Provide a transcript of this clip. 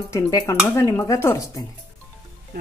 ತಿನ್ಬೇಕು ಅನ್ನೋದು ನಿಮಗೆ ತೋರಿಸ್ತೇನೆ.